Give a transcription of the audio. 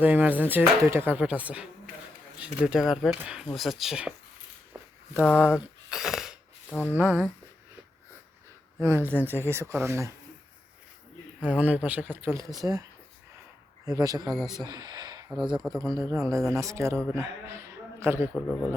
Emergency দুইটা carpet আছে, সে দুইটা কার্পেট গোছাচ্ছে। দাগ তেমন নাই, ইমার্জেন্সি কিছু করার নাই। এখন ওই পাশে কাজ চলতেছে, এই পাশে কাজ আছে। আর আজ কতক্ষণ লাগবে আল্লাহ জানে, আজকে আর হবে না, কালকে করবে বলে।